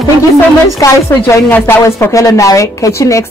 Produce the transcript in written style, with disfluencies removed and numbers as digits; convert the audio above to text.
Thank you so much, guys, for joining us. That was Pokello Nare. Catch you next.